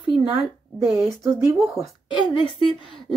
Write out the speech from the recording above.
Final de estos dibujos, es decir,